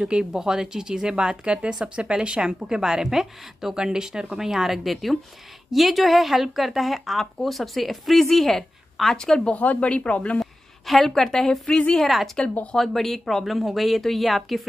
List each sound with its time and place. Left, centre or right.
0.0 s a woman's voice: centre
9.5 s speech: left
10.4 s a sound: centre
11.1 s speech: centre
12.7 s a woman's voice: centre